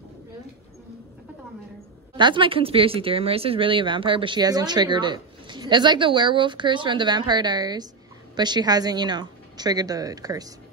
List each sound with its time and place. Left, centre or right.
2.1 s speech: centre